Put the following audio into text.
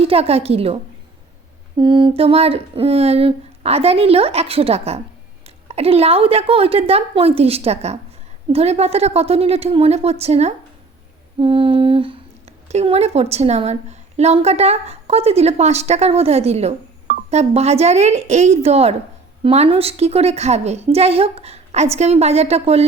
টাকা কিলো। তোমার আদা নিল 100 টাকা। একটা লাউ দেখো, ওইটার দাম 35 টাকা। ধনে পাতাটা কত নিল ঠিক মনে পড়ছে না, ঠিক মনে পড়ছে না আমার। লঙ্কাটা কত দিল? 5 টাকার বোধহয় দিল। তা বাজারের এই দর, মানুষ কী করে খাবে? যাই হোক, আজকে আমি বাজারটা করলাম।